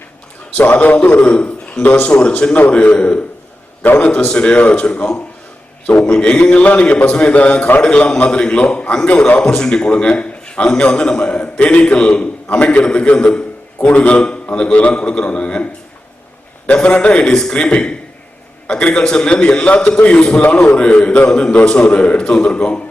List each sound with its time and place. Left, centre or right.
0.6 s a man's voice: left
4.3 s a man's voice: centre